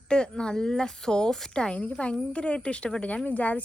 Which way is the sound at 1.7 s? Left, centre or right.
Left.